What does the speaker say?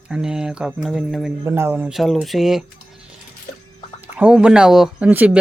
અને કાંક નવીન નવીન બનાવવાનું ચાલુ છે. હું બનાવો અંશીબેન?